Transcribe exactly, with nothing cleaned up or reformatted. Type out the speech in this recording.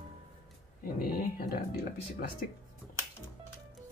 Ini ada dilapisi plastik.